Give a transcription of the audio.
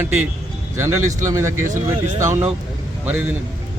జర్నలిస్టుల మీద కేసులు పెట్టిస్తా ఉన్నావు. మరి ఇది.